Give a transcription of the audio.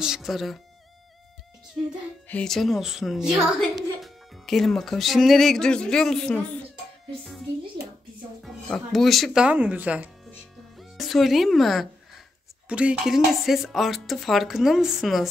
Işıkları. Peki neden? Heyecan olsun diye. Yani. Gelin bakalım. Şimdi nereye gidiyoruz biliyor musunuz? Hırsız gelir ya bizi olduğumuz. Bak bu ışık daha mı güzel? Söyleyeyim mi? Buraya gelince ses arttı, farkında mısınız?